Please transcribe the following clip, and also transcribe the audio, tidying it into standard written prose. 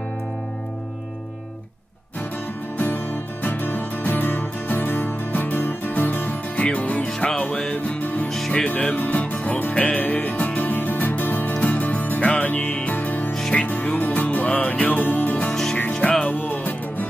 I ujrzałem siedem foteli, na nich siedmiu aniołów siedziało.